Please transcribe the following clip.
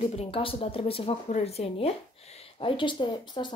Prin casă, dar trebuie să fac curățenie. Aici este, stați.